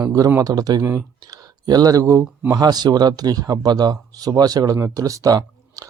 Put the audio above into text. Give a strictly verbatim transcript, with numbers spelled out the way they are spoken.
ಗುರು ಮಾತಾಡ್ತಾ ಇದ್ದೀನಿ. ಎಲ್ಲರಿಗೂ ಮಹಾಶಿವರಾತ್ರಿ ಹಬ್ಬದ ಶುಭಾಶಯಗಳನ್ನು ತಿಳಿಸ್ತಾ.